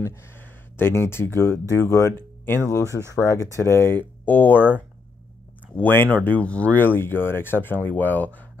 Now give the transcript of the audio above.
They need to do good in the losers bracket today, or win or do really good, exceptionally well.